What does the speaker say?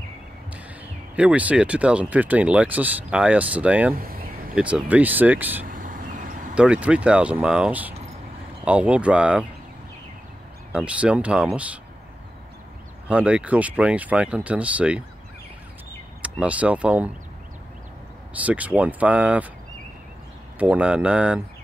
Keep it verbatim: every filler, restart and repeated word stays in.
Here we see a two thousand fifteen Lexus I S sedan. It's a V six, thirty-three thousand miles, all-wheel drive. I'm Sim Thomas, Hyundai Cool Springs, Franklin, Tennessee. My cell phone, six one five, four nine nine,